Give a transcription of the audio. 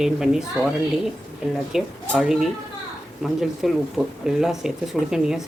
Clean பண்ணி சுரண்டி எல்லாத்தையும் கழுவி மஞ்சள் தூள் உப்பு எல்லாம் சேர்த்து சுடு தண்ணியை.